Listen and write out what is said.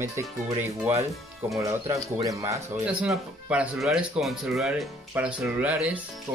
Cubre igual como la otra, cubre más, obviamente. Es una para celulares con celulares, para celulares.